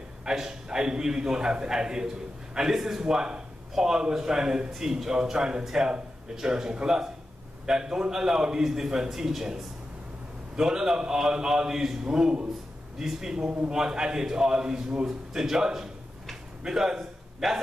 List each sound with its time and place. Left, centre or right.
0.2 s a man's voice: centre
13.0 s a man's voice: centre
13.7 s a man's voice: centre
17.4 s speech: centre